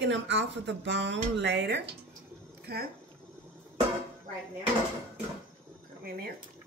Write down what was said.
Taking them off of the bone later. Okay. Right now. Come in there.